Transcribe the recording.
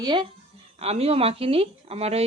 দিয়ে আমিও মাখিনি, আমার ওই।